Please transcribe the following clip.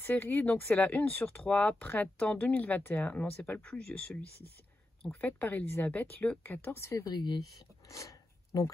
Série, donc c'est la 1 sur 3, printemps 2021. Non, c'est pas le plus vieux celui-ci. Donc faite par Elisabeth le 14 février. Donc